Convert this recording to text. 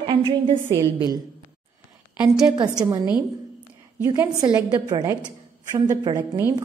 Entering the sale bill. Enter customer name. You can select the product from the product name.